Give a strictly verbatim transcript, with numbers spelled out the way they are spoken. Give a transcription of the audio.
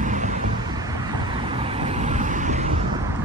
(no speech)